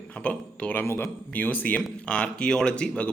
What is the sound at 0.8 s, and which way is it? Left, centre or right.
A man's voice, left.